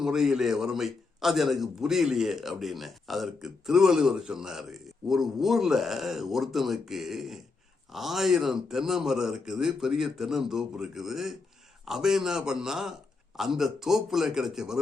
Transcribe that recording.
முறையிலே வறுமை, அது எனக்கு புரியலையே அப்படின்னு. அதற்கு திருவள்ளுவர் சொன்னாரு, ஒரு ஊர்ல ஒருத்தனுக்கு 1000 தென்னை மரம் இருக்குது, பெரிய தென்னந்தோப்பு இருக்குது. அவன் என்ன பண்ணா, அந்த தோப்புல கிடைச்ச